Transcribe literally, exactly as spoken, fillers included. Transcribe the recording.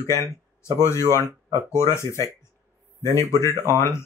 You can, suppose you want a chorus effect, then you put it on.